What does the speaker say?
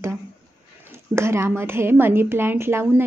घरामध्ये money plant लावू नये.